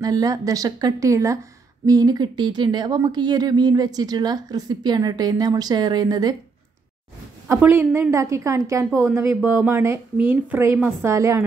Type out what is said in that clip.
നല്ല ദശക്കട്ടിയുള്ള മീൻ കിട്ടിയിട്ടുണ്ട്. അപ്പോൾ നമുക്ക് ഈ ഒരു മീൻ വെച്ചിട്ടുള്ള റെസിപ്പിയാണ് കേട്ടോ ഇന്ന് നമ്മൾ ഷെയർ ചെയ്യുന്നത്. അപ്പോൾ ഇന്ന് ഉണ്ടാക്കി കാണിക്കാൻ പോകുന്ന വിഭവമാണ് മീൻ ഫ്രൈ മസാലയാണ്.